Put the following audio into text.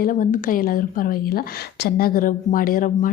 ಇಲ್ಲ ಒಂದು ಕೈಯಲ್ಲಾದರೂ ಪರವಾಗಿಲ್ಲ, ಚೆನ್ನಾಗಿ ರಬ್ ಮಾಡಿ ರಬ್ ಮಾಡಿ.